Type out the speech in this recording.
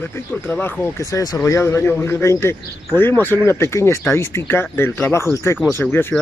Respecto al trabajo que se ha desarrollado en el año 2020, ¿podríamos hacer una pequeña estadística del trabajo de usted como Seguridad Ciudadana?